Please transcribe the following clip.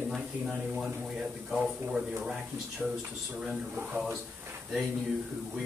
In 1991, when we had the Gulf War, the Iraqis chose to surrender because they knew who we